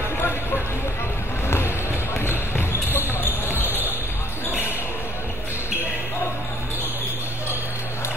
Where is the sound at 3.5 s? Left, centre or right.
Right.